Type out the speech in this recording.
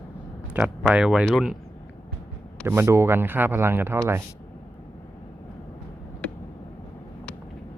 จัดไปวัยรุ่น เดี๋ยวมาดูกันค่าพลังจะเท่าไหร่